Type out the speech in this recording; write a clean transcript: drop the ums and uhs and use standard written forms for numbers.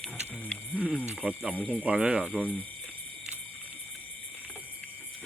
ขอตำบักหุ่งก่อนเลยอ่ะจน